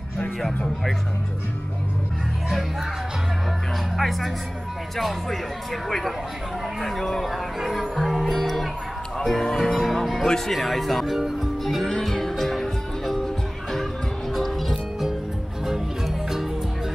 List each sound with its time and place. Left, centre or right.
3.9 s speech: centre
11.6 s music: centre